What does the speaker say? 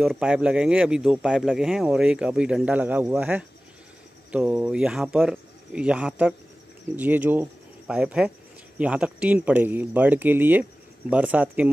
और पाइप लगेंगे। अभी दो पाइप लगे हैं और एक अभी डंडा लगा हुआ है। तो यहाँ तक ये जो पाइप है यहाँ तक टीन पड़ेगी बर्ड के लिए। बरसात के।